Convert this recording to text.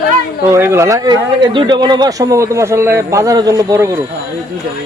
তো এগুলা না, এই দুইটা মনে হয় সম্ভবত মাশাআল্লাহ বাজারের জন্য বড় গরু।